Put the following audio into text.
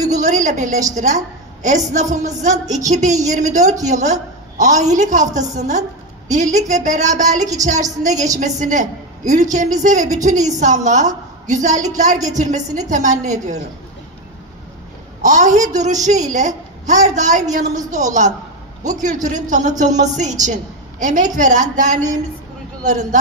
Duygularıyla birleştiren esnafımızın 2024 yılı Ahilik Haftası'nın birlik ve beraberlik içerisinde geçmesini, ülkemize ve bütün insanlığa güzellikler getirmesini temenni ediyorum. Ahi duruşu ile her daim yanımızda olan bu kültürün tanıtılması için emek veren derneğimiz kurucularından